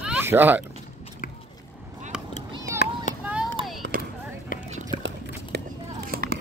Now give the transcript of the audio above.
Shot.